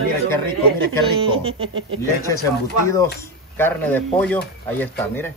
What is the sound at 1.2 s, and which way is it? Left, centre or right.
Speech, centre.